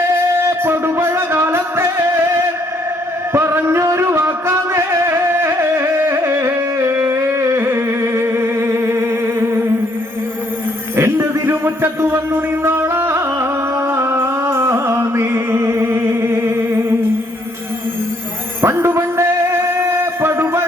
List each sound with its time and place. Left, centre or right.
0.3 s music: right
3.3 s music: right
10.9 s a sound: right
13.9 s music: right
18.6 s music: right